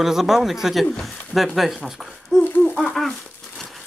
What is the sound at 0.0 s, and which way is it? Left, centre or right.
Speech, centre.